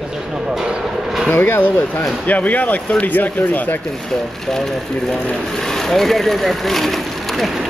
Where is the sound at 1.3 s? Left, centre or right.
Left.